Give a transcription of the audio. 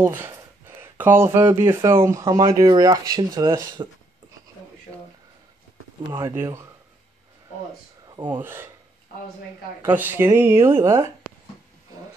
Coulrophobia film. I might do a reaction to this. Don't be sure. Might do. Us. Us. I was the main character. Got skinny you look there. What?